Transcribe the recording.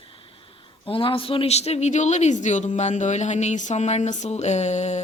Ondan sonra işte videolar izliyordum ben de öyle hani insanlar nasıl